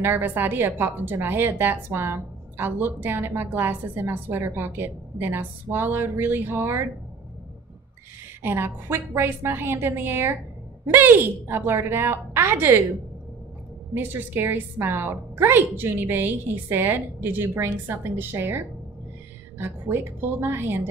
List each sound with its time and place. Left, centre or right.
0.0 s speech: right
8.4 s speech: right
13.9 s speech: right
19.6 s speech: right